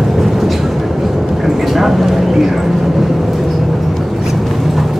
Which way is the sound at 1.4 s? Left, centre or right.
Centre.